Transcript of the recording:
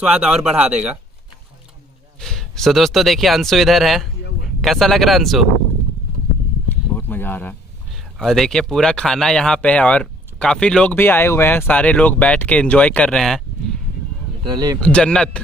स्वाद और बढ़ा देगा। सो दोस्तों देखिए अंशु इधर है, कैसा लग रहा है अंशु? बहुत मजा आ रहा है। और देखिए पूरा खाना यहाँ पे है और काफ़ी लोग भी आए हुए हैं, सारे लोग बैठ के एंजॉय कर रहे हैं। जन्नत।